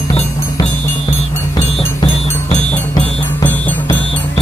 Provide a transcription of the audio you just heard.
(no speech)